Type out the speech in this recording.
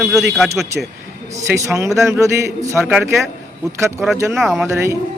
বিরোধী কাজ করছে, সেই সংবিধান বিরোধী সরকারকে উৎখাত করার জন্য আমাদের এই।